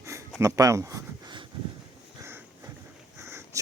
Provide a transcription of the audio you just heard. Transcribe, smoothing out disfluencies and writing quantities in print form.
Напевно.